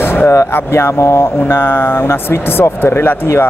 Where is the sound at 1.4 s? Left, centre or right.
Left.